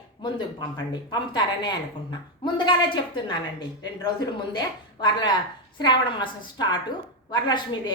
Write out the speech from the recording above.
ముందుకు పంపండి. పంపుతారనే అనుకుంటున్నా. ముందుగానే చెప్తున్నానండి, 2 రోజుల ముందే శ్రావణ మాసం స్టార్టు, వరలక్ష్మీదేవి.